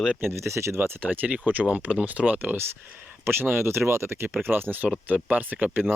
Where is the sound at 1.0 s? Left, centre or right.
Centre.